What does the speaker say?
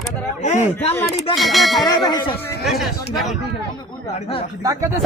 এই জানলাটি দেখা।